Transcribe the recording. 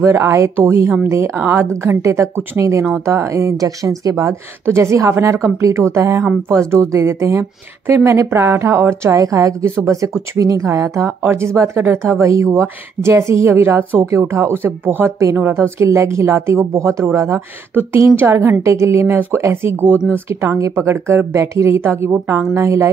आए तो ही हम दें, आध घंटे तक कुछ नहीं देना होता इंजेक्शन्स के बाद। तो जैसे ही half an hour complete होता है हम फर्स्ट डोज दे देते हैं। फिर मैंने पराठा और चाय खाया क्योंकि सुबह से कुछ भी नहीं खाया था। और जिस बात का डर था वही हुआ, जैसे ही अविराज सो के उठा उसे बहुत पेन हो रहा था, उसकी लेग हिलाती वो बहुत रो रहा था। तो 3-4 घंटे के लिए मैं उसको ऐसी गोद में उसकी टांगें पकड़कर बैठी रही ताकि वो टांग ना हिलाए।